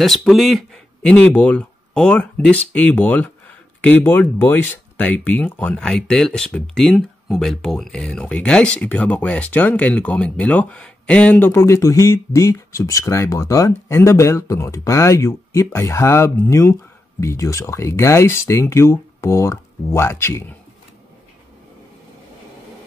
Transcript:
Successfully enable or disable keyboard voice typing on Itel S15 mobile phone. And okay guys, if you have a question, kindly comment below, and don't forget to hit the subscribe button and the bell to notify you if I have new videos. Okay guys, thank you for watching.